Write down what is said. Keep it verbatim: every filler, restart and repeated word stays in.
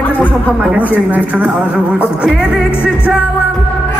Muszą pomagać jednak. Pomóżcie im dziewczyny, ale żeby Od kiedy krzyczałam.